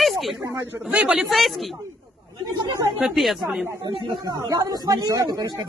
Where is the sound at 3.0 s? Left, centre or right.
Centre.